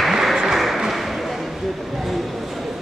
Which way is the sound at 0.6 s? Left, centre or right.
Centre.